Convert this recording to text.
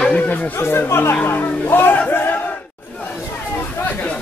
Diga-me.